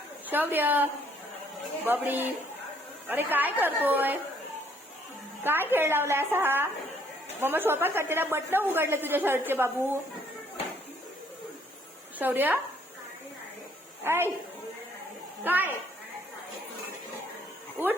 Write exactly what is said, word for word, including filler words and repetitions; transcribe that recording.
शौर्य, बबडी, अरे काय करतोय? काय खेळ लावलाय असा हा? मम्मा स्वतः करते, बटन उघडले तुझ्या शर्टचे बाबू. शौर्य, ऐ, काय? उठ.